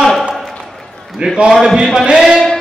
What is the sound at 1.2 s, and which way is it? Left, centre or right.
Speech, right.